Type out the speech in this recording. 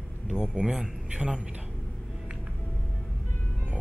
누워보면 편합니다.